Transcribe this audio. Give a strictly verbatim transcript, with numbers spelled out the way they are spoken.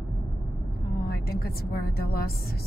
Oh, I think it's where the last